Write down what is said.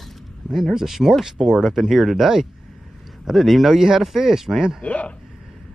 Man, there's a smorgasbord up in here today. I didn't even know you had a fish, man. Yeah.